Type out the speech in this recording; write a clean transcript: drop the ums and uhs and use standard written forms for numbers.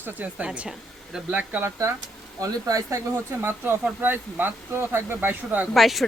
Change থাকবে। আচ্ছা, এটা ব্ল্যাক কালারটা অনলি প্রাইস থাকবে হচ্ছে মাত্র অফার প্রাইস মাত্র থাকবে 2200 টাকা। 2200।